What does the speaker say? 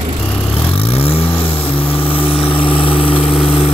(no speech)